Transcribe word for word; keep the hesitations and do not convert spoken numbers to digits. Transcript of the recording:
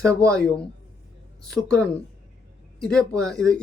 செவ்வாயும் சுக்கிரன் இதே இது.